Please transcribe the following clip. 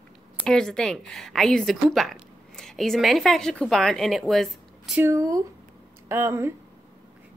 Here's the thing. I used a coupon. I used a manufacturer coupon, and it was two.